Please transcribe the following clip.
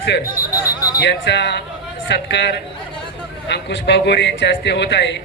Sir यांचा सत्कार अंकुश बागोरे यांच्या हस्ते होत आहे.